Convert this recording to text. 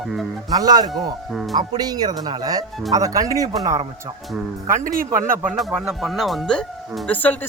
நல்லா இருக்கும் அப்படிங்கிறதுனால அதை கண்டினியூ பண்ண ஆரம்பிச்சோம். கண்டினியூ பண்ண பண்ண பண்ண பண்ண வந்து ரிசல்ட்.